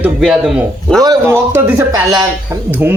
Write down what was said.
তো বিয়া দেবো। ও তো দিছে প্যালার ধুম।